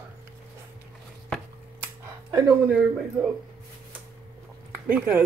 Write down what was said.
I don't want to hurt myself because.